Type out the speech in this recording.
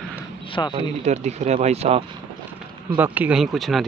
साफ नहीं इधर दिख रहा है भाई साफ, बाकी कहीं कुछ ना।